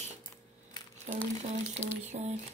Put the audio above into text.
Show me size, show me size.